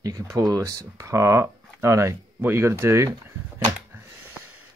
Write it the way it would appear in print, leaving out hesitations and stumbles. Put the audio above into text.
You can pull this apart. Oh no, what you got to do,